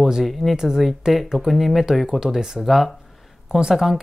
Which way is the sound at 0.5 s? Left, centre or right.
Centre.